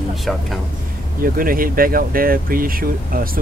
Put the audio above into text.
Shot count. You're going to head back out there pretty soon.